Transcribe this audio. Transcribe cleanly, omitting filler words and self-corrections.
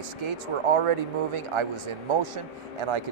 Skates were already moving, I was in motion, and I could